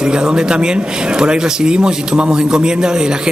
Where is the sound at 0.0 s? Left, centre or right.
Centre.